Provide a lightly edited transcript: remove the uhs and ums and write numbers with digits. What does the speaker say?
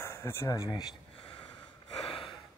Wycinać mięśnie.